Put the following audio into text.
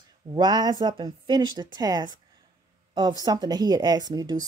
Rise up and finish the task of something that he had asked me to do.